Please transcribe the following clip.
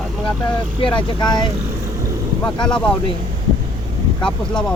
मग आता पेरायचे काय? मकाला भाव नाही, कापूसला भाव.